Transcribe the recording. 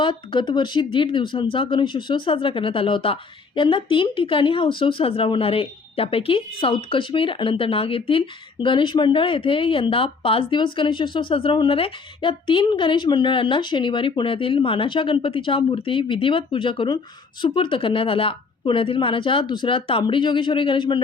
गतवर्षी 1.5 दिवसांचा गणेशोत्सव साजरा करण्यात आला होता. यंदा तीन ठिकाणी हा उत्सव साजरा होणार आहे. त्यापैकी साऊथ काश्मीर अनंतनाग येथील गणेश मंडळ येथे यंदा 5 दिवस गणेशोत्सव साजरा होणार आहे. या तीन गणेश मंडळांना शनिवारी पुण्यातील मानाच्या गणपतीच्या मूर्ती विधिवत पूजा करून सुपूर्त करण्यात आला. पुण्यातील मानाच्या दुसऱ्या तांबडी जोगेश्वरी गणेश मंडळ.